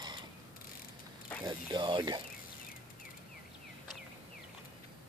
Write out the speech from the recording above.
That dog.